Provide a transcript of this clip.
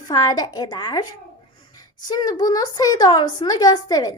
İfade eder. Şimdi bunu sayı doğrusunda gösterelim.